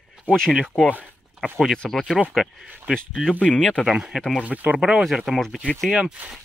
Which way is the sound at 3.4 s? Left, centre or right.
Centre.